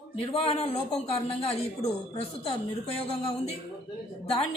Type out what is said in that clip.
నిర్వహణ లోపం కారణంగా అది ఇప్పుడు ప్రస్తుతం నిరుపయోగంగా ఉంది. దాన్ని.